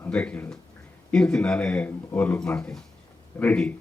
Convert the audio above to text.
ಅಂತ ಕೇಳಿದೆ. ಇರ್ತೀನಿ, ನಾನೇ ಓವರ್ಲುಕ್ ಮಾಡ್ತೀನಿ, ರೆಡಿ.